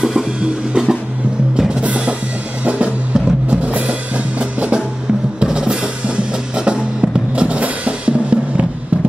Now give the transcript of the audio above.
(no speech)